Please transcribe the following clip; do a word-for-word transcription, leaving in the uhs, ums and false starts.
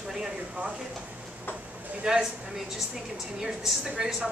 Money out of your pocket. You guys, I mean, just think in ten years, this is the greatest opportunity.